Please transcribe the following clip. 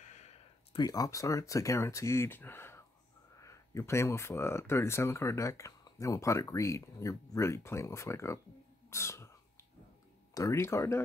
3 Upstart to guaranteed. You're playing with a 37 card deck. Then with Pot of Greed, you're really playing with like a 30 card deck.